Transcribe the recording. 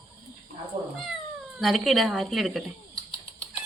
നടുക്കിട, ആറ്റിലെടുക്കട്ടെ.